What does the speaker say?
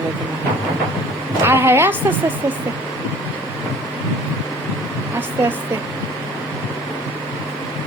আর হ্যাঁ, আস্তে আস্তে আস্তে আস্তে আস্তে আস্তে।